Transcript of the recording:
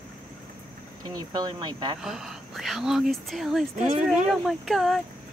Can you pull him like backwards? Look how long his tail is, Desiree. Oh my God.